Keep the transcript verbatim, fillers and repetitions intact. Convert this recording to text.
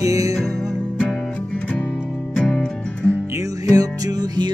Yeah. You help to heal.